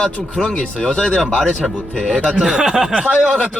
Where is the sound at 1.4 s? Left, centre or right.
Left.